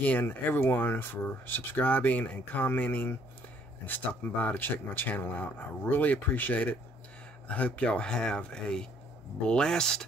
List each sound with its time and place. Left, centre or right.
0.0 s speech: left; by 10.0 s centre